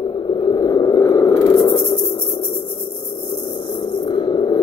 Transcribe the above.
(no speech)